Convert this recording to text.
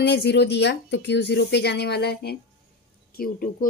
हमने 0 दिया तो Q0 पे जाने वाला है, Q2 को।